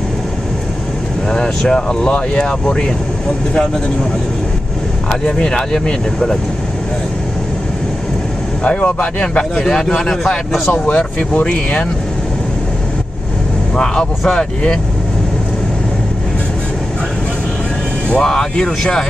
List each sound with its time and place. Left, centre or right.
1.3 s speech: centre
5.2 s speech: centre
8.6 s speech: left
9.2 s speech: centre
9.9 s speech: centre
10.7 s speech: left
13.7 s speech: centre
18.2 s speech: centre